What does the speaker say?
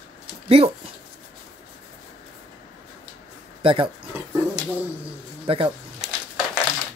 Beagle. Back out. Back out.